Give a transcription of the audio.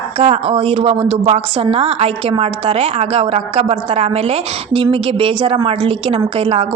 ಅಕ್ಕ ಇರುವ ಒಂದು ಬಾಕ್ಸನ್ನು ಆಯ್ಕೆ ಮಾಡ್ತಾರೆ. ಆಗ ಅವ್ರ ಅಕ್ಕ ಬರ್ತಾರೆ. ಆಮೇಲೆ ನಿಮಗೆ ಬೇಜಾರ ಮಾಡಲಿಕ್ಕೆ ನಮ್ಮ ಕೈಲಿ.